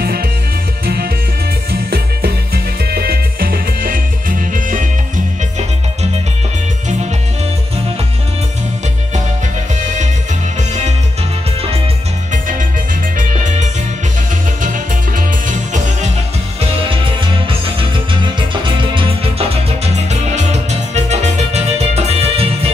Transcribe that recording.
(no speech)